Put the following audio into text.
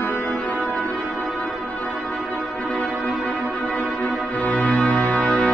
(no speech)